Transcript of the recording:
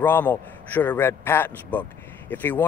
Rommel should have read Patton's book. If he wanted